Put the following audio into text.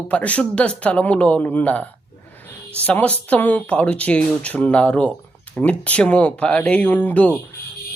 పరిశుద్ధ స్థలములోనున్న సమస్తము పాడు చేయుచున్నారు. నిత్యము పాడైయుండు.